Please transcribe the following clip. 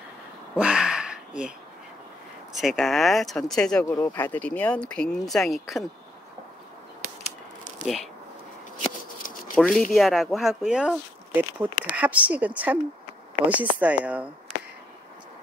와, 예. 제가 전체적으로 봐드리면 굉장히 큰, 예, 올리비아라고 하고요. 레포트 합식은 참 멋있어요.